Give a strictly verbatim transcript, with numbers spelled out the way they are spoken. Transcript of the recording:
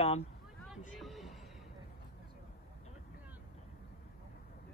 Dom.